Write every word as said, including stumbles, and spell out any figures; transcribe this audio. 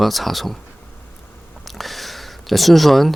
사성. 자, 순수한.